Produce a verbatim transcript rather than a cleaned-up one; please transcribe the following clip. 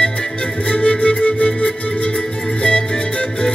(no speech)